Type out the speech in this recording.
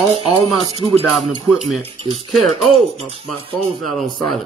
All my scuba diving equipment is carried. Oh, my phone's not on silent.